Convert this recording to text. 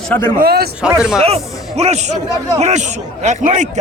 সাদের মাছ। সাদের মাছ। 1500, 1500, 1500।